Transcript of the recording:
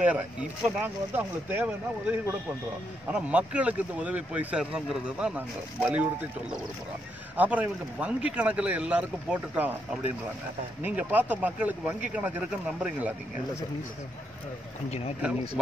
வேற. இப்போ நாங்கள் வந்து அவங்களுக்கு தேவைன்னா உதவி கூட பண்ணுறோம். ஆனால் மக்களுக்கு இந்த உதவி போய் சேரணுங்கிறது தான் நாங்கள் வலியுறுத்தி சொல்ல விரும்புகிறோம். அப்புறம் இவங்க வங்கி கணக்கில் எல்லாருக்கும் போட்டுட்டோம் அப்படின்றாங்க. நீங்கள் பார்த்த மக்களுக்கு வங்கி கணக்கு இருக்குன்னு நம்புறீங்களா நீங்கள்? கொஞ்ச நேரத்துக்கு.